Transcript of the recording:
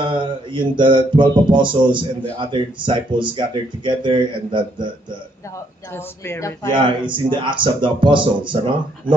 Yung the 12 apostles and the other disciples gathered together and the Spirit. Yeah, it's in the Acts of the Apostles, ano? No.